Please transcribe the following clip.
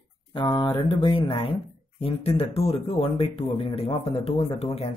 2 by 9 into இந்த 2 இருக்குது, 1 by 2 அப்படின்னு கிடைக்கும். அப்போ இந்த 2 இந்த 2 கேன்சல்.